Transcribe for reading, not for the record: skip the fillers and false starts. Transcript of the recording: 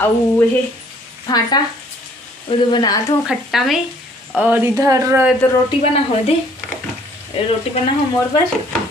अउ ये भांटा वो तो बनात हूँ खट्टा में। और इधर तो रोटी बना हो दे, रोटी बना हो मोर बर।